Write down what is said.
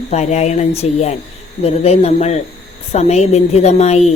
പാരായണം ചെയ്യാൻ. വെറുതെ നമ്മൾ സമയബന്ധിതമായി.